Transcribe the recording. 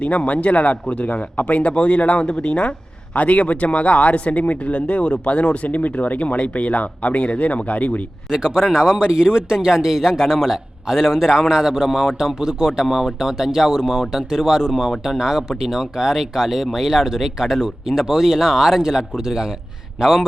பார்த்திங்கன்னா மஞ்சள் அலர்ட் கொடுத்துருக்காங்க. அப்போ இந்த பகுதியிலலாம் வந்து பார்த்திங்கன்னா அதிகபட்சமாக 6 சென்டிமீட்டர்லேருந்து ஒரு 11 சென்டிமீட்டர் வரைக்கும் மழை பெய்யலாம் அப்படிங்கிறது நமக்கு அறிகுறி. அதுக்கப்புறம் நவம்பர் 25ஆம் தேதி தான் கனமழை. அதில் வந்து ராமநாதபுரம் மாவட்டம், புதுக்கோட்டை மாவட்டம், தஞ்சாவூர் மாவட்டம், திருவாரூர் மாவட்டம், நாகப்பட்டினம், காரைக்கால், மயிலாடுதுறை, கடலூர் இந்த பகுதியெல்லாம் ஆரஞ்சு அலர்ட் கொடுத்துருக்காங்க. நவம்பர்.